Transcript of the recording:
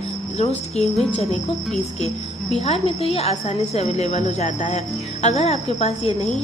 Roast किए हुए चने को पीस के। बिहार में तो ये आसानी से अवेलेबल हो जाता है। अगर आपके पास ये नहीं